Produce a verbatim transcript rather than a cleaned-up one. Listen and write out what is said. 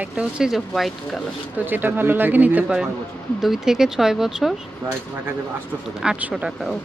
একটা হচ্ছে যে হোয়াইট কালার। তো যেটা ভালো লাগে নিতে পারেন। দুই থেকে ছয় বছর। প্রাইস রাখা যাবে আটশো টাকা। আটশো টাকা।